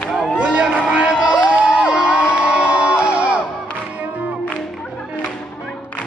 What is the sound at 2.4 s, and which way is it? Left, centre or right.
Crowd, right.